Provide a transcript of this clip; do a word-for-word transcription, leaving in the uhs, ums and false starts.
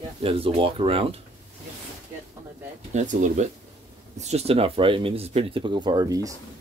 Yeah, there's a walk around. Get on the bed. That's a little bit. It's just enough, right? I mean, this is pretty typical for R Vs.